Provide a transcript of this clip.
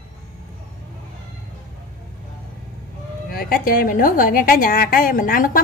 Rồi cá trê mình nướng rồi nghe cả nhà, cái mình ăn nước mắm.